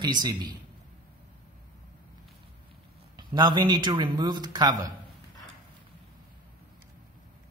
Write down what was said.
PCB. Now we need to remove the cover.